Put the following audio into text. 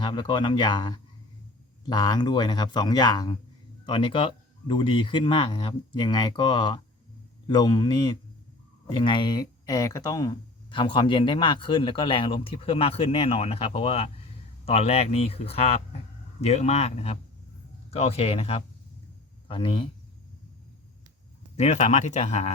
ครับ แล้วก็น้ำยา ล้างด้วยนะครับสองอย่าง ตอนนี้ก็ดูดีขึ้นมากนะครับ ยังไงก็ ลมนี่ ยังไงแอร์ก็ต้องทำความเย็นได้มากขึ้น แล้วก็แรงลมที่เพิ่มมากขึ้นแน่นอนนะครับ เพราะว่า ตอนแรกนี่คือคราบ เยอะมากนะครับ ก็โอเคนะครับ ตอนนี้ เราสามารถที่จะหา